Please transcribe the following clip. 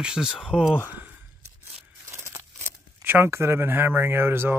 This whole chunk that I've been hammering out is all